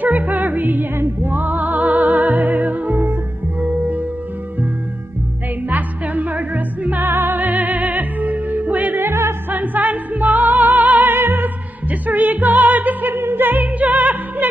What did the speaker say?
Trickery and wiles. They mask their murderous malice with innocence and smiles, disregard this hidden danger.